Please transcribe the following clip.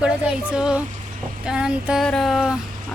इकडं जायचं. त्यानंतर.